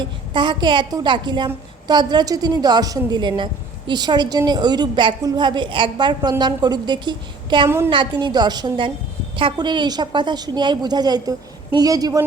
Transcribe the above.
তাহাকে এত ডাকিলাম, তদ্রাচ তিনি দর্শন দিলেন না। ঈশ্বরের জন্য ঐরূপ ব্যাকুলভাবে একবার ক্রন্দন করুক দেখি, কেমন না তিনি দর্শন দেন। ঠাকুরের এইসব কথা শুনিয়াই বোঝা যাইত নিজ জীবনে।